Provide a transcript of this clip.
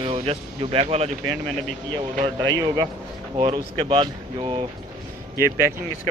Just जो back वाला जो पेंट मैंने भी किया वो थोड़ा ड्राई होगा और उसके बाद जो ये पैकिंग इसका।